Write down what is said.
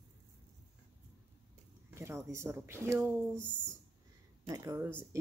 Get all these little peels. That goes